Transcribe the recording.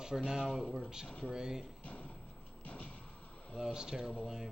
For now, it works great. Well, that was terrible aim.